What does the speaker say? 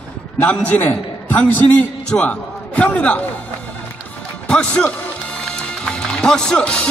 남진의 당신이 좋아 갑니다. 박수! 박수!